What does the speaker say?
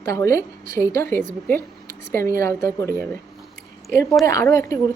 তাহলে সেইটা ফেসবুকের স্প্যামিংয়ের আওতায় পড়ে যাবে। এরপরে আরও একটি গুরুত্ব।